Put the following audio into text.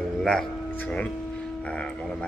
Uchun mana.